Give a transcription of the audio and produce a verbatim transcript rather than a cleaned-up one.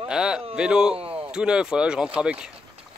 Un vélo tout neuf, voilà, je rentre avec.